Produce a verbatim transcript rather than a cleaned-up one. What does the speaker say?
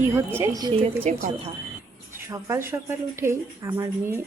কি হচ্ছে সেই হচ্ছে কথা। সকাল সকাল উঠেই আমার মেয়ে।